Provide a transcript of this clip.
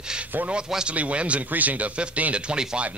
For northwesterly winds increasing to 15 to 25.